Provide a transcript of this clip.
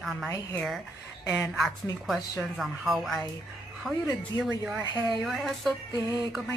On my hair and ask me questions on how you to deal with your hair. Your hair so thick, oh my.